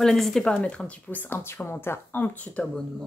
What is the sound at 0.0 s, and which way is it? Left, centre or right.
Speech, centre.